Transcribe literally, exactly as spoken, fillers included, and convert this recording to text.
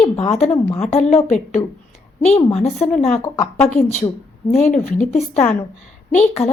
బాధను మాటల్లో పెట్టు. నీ మనసును నాకు అప్పగించు, నేను వినిపిస్తాను. నీ కల.